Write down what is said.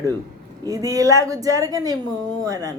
ఇది ఇలాగ జరగనిమ్ము అని.